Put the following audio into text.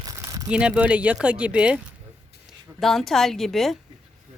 Yine böyle yaka gibi, dantel gibi.